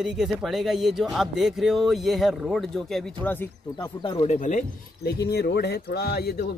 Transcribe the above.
तरीके से पड़ेगा। ये जो आप देख रहे हो ये है रोड, जो कि अभी थोड़ा सी टूटा फूटा रोड है भले, लेकिन ये रोड है थोड़ा। ये देखो।